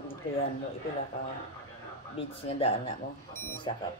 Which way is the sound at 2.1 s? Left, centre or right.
Centre.